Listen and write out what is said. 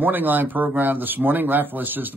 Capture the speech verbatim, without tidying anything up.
Morning Line program this morning. Rafael is the